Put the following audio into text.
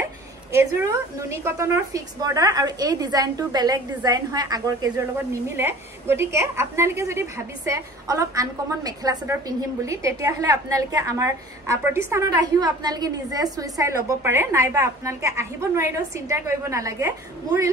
এইযোৰো নুনি কটনৰ fix border আৰু এই ডিজাইনটো বেলেগ ডিজাইন হয়, আগৰ কেইযোৰৰ লগত নিমিলে। গতিকে আপোনালোকে যদি ভাবিছে অলপ আনকমন মেখেলা চাদৰ পিন্ধিম বুলি, তেতিয়াহ'লে আপোনালোকে আমাৰ প্ৰতিষ্ঠানত আহিও আপোনালোকে নিজে চুই চাই ল'ব পাৰে, নাইবা আপোনালোকে আহিব নোৱাৰিলেও চিন্তা কৰিব নালাগে। মোৰ।